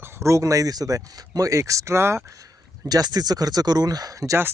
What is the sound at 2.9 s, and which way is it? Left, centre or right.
Speech, right.